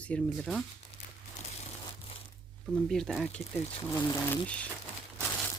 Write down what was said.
20 lira. Bunun bir de erkekler için olanı gelmiş.